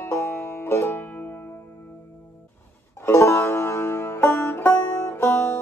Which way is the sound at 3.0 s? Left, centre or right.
Left.